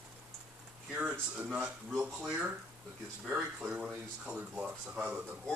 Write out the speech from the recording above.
Here it's not real clear, but it gets very clear when I use colored blocks to highlight them.